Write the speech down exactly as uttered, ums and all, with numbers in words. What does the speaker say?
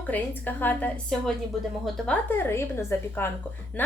Українська хата. Сьогодні будемо готувати рибну запіканку.